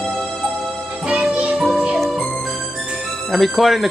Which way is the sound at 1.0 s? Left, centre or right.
Right.